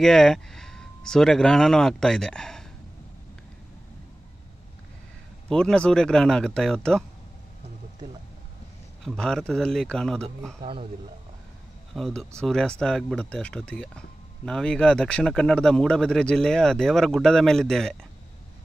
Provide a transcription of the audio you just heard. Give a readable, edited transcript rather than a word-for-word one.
ಸೂರ್ಯಗ್ರಹಣನೂ ಆಗ್ತಾ ಇದೆ. ಪೂರ್ಣ ಸೂರ್ಯಗ್ರಹಣ ಆಗುತ್ತಾ ಇವತ್ತು? ಅದು ಗೊತ್ತಿಲ್ಲ. ಭಾರತದಲ್ಲಿ ಕಾಣೋದು ಕಾಣೋದಿಲ್ಲ. ಹೌದು, ಸೂರ್ಯಾಸ್ತ ಆಗಿಬಿಡುತ್ತೆ ಅಷ್ಟೊತ್ತಿಗೆ. ನಾವೀಗ ದಕ್ಷಿಣ ಕನ್ನಡದ ಮೂಡಬಿದಿರೆ ಜಿಲ್ಲೆಯ ದೇವರ ಗುಡ್ಡದ ಮೇಲಿದ್ದೇವೆ.